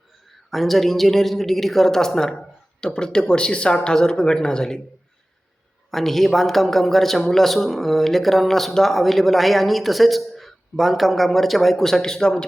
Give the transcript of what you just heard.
आणि जर engineering degree करत असणार तर प्रत्येक वर्षी 60,000 रुपये भेटणार झाले. आणि हे बांधकाम कामगाराच्या लेकरांनासुद्धा अवेलेबल आहे आणि तसेच बांधकाम कामगाराच्या बायकोसाठी सुद्धा, म्हणजे.